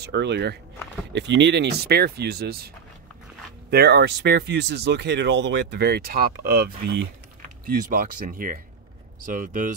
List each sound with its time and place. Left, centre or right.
0.0 s speech: right
3.7 s speech: right